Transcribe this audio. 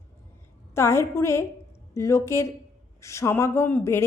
তাহেরপুরে লোকের সমাগম বেড়ে।